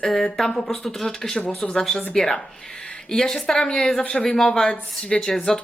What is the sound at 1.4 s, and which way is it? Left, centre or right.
Speech, left.